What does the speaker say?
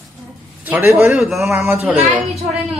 ଛଡେଇ ପାରିବୁ ତ? ମାମା ଛଡେଇବ। ନାଇଁ, ଛଡେଇନି।